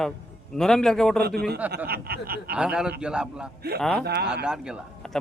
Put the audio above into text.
नरमल्यासारख्या वाटू राहिले तुम्ही. आधारच गेला आपला. हा. आधार गेला. आता.